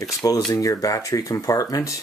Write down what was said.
Exposing your battery compartment.